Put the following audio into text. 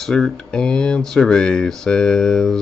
Insert and survey says.